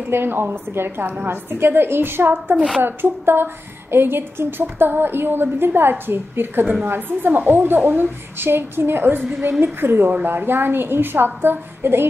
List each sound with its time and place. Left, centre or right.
0.1 s a woman's voice: right
6.6 s a woman's voice: right